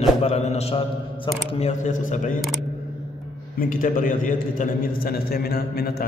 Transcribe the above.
عبارة على نشاط صفحة 173 من كتاب الرياضيات لتلاميذ السنة الثامنة من.